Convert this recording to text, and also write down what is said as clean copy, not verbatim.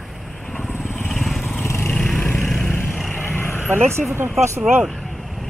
But let's see if we can cross the road.